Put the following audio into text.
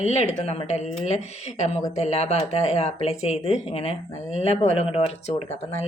എല്ലായിടത്തും നമ്മുടെ എല്ലാ മുഖത്ത് എല്ലാ ഭാഗത്തും അപ്ലൈ ചെയ്ത് ഇങ്ങനെ നല്ല പോലെ അങ്ങോട്ട് ഉരച്ച് കൊടുക്കുക. അപ്പം നല്ല.